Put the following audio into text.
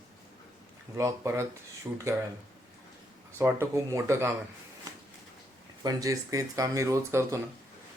Vlog परत shoot करायला. असं वाटतं खूप मोठं काम आहे, पण जे तेच काम मी रोज करतो ना.